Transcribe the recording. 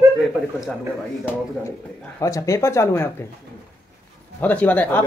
Paper चालू है भाई, गाँव तो जाना ही पड़ेगा। अच्छा पेपर चालू है आपके, बहुत अच्छी बात है। आप।